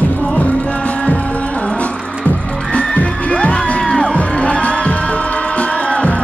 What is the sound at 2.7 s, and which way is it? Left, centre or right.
Music, left.